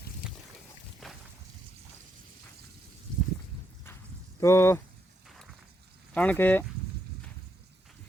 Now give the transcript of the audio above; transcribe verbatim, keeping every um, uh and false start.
તો કારણ કે.